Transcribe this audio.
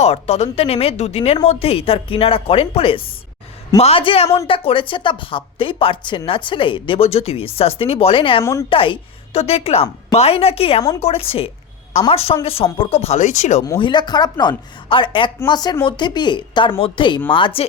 তদন্তে নেমে দুদিনের মধ্যেই তার কিনারা করেন পুলিশ। মা যে এমনটা করেছে তা ভাবতেই পারছেন না ছেলে দেবজ্যোতি বিশ্বাস। তিনি বলেন, এমনটাই তো দেখলাম, মাই নাকি এমন করেছে। আমার সঙ্গে সম্পর্ক ভালোই ছিল, মহিলা খারাপ নন। আর এক মাসের মধ্যে বিয়ে, তার মধ্যেই মা যে